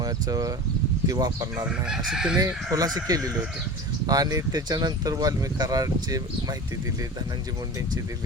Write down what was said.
ती वापरणार नाही, असे त्यांनी खुलासे केलेले होते. आणि त्याच्यानंतर वाल्मिक कराडची माहिती दिली, धनंजय मुंडेंची दिली.